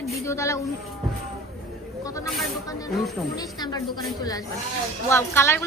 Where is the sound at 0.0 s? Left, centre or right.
Centre.